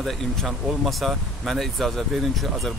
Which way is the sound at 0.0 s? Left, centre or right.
Centre.